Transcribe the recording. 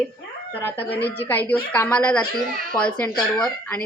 तर आता गणेशजी काही दिवस कामाला जातील कॉल सेंटरवर आणि.